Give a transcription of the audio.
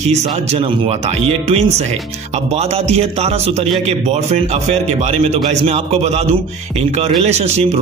ही साथ जन्म हुआ था। ये ट्विंस है। अब बात आती है तारा सुतारिया के बॉयफ्रेंड अफेयर के बारे में। तो गाइस मैं आपको बता दूं, इनका रिलेशनशिप।